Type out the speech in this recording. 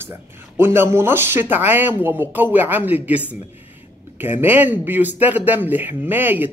قلنا منشط عام ومقوي عام للجسم، كمان بيستخدم لحماية.